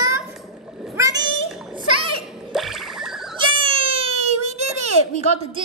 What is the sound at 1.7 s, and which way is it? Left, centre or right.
Children playing, right.